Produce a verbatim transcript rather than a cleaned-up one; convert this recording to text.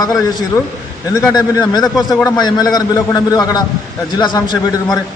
చేసిర్రు. ఎందుకంటే మీరు నిన్న మెదక్ వస్తే కూడా మా ఎమ్మెల్యే గారిని పిలవకుండా మీరు అక్కడ జిల్లా సమీక్ష పెట్టారు. మరి.